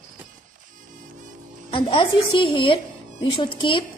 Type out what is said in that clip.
And as you see here, we should keep